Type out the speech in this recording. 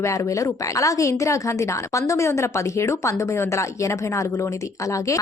26,000 రూపాయలు. అలాగే ఇందిరాగాంధీ నాణెం 1917, 1984లోనిది. అలాగే.